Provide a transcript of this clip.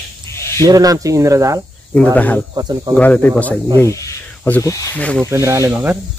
मेरो नाम चाहिँ इन्द्र दाहाल। इन्द्र दाहाल, घर यतै बसाइ यहीँ। हजुरको? मेरो भूपेन्द्र आले मगर।